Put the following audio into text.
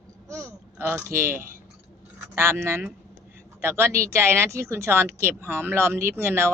อืม โอเค ตามนั้น แต่ก็ดีใจนะที่คุณชอนเก็บหอมรอมริบเงินเอา